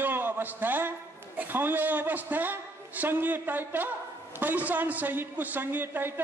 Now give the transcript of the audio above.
अवस्था, थौंया अवस्था संघीयतायात, पहिचान सहितको संघीयतायात।